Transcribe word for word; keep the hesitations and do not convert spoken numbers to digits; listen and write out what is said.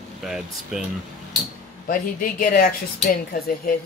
Bad spin. But he did get an extra spin because it hit.